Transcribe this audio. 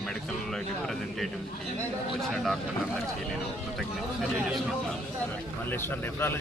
Medical రిప్రజెంటేటివ్కి, వచ్చిన డాక్టర్లందరికీ నేను కృతజ్ఞత తెలియజేసుకుంటున్నాను. మల్లేశ్వర్ నెఫ్రాలజీ.